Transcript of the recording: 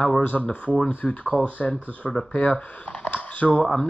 Hours on the phone through to call centres for repair. So I'm